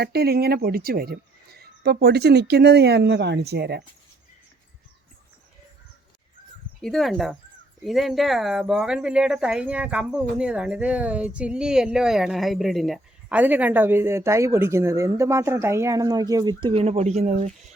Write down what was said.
ചട്ടിയിൽ ഇങ്ങനെ പൊടിച്ച് വരും. ഇപ്പോൾ പൊടിച്ച് നിൽക്കുന്നത് ഞാനൊന്ന് കാണിച്ചു തരാം. ഇത് കണ്ടോ, ഇതെന്റെ ബോഗൻവില്ലയുടെ തൈ ഞാൻ കമ്പ് ഊന്നിയതാണ്. ഇത് ചില്ലി യെല്ലോയാണ് ഹൈബ്രിഡിന്. അതിൽ കണ്ടോ തൈ പൊടിക്കുന്നത്, എന്തുമാത്രം തൈയാണെന്ന് നോക്കിയോ വിത്ത് വീണ് പൊടിക്കുന്നത്.